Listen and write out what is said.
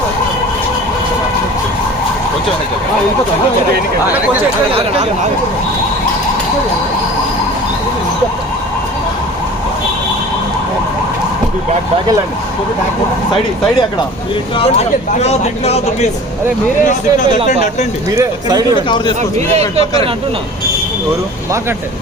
కొంచెం వెనక్కి. Back back వెళ్ళండి. సైడ్ సైడ్ అక్కడ. అరే మీరే మీరే సైడ్. మీరే ఎక్కువ అంటున్నా. ఎవరు? మాకంటే.